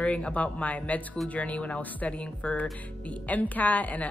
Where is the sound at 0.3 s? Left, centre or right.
Left.